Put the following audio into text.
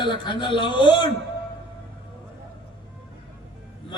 खांदा लावून.